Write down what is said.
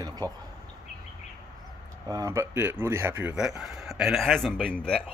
O'clock. But yeah, really happy with that. And it hasn't been that